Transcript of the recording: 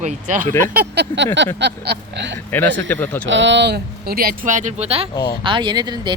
있죠. 그래? 애 낳았을 때보다 더 좋아요? 어, 우리 두 아들보다 어. 아 얘네들은 내.